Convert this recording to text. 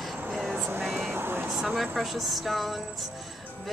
Is made with semi-precious stones.